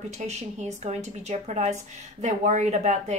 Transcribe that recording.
Reputation here is going to be jeopardized. They're worried about their